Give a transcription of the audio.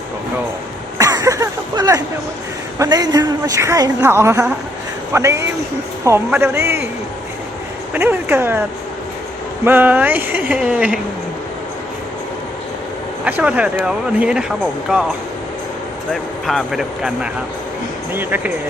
โกโก้ พูดอะไรเนี่ยวันนี้ไม่ใช่หรอกนะวันนี้ผมมาเดี๋ยวนี้ วันนี้มันเกิด เหมยเอง อาช่างมาเถอะเดี๋ยววันนี้นะครับผมก็ได้พาไปดูกันนะครับ นี่ก็คือ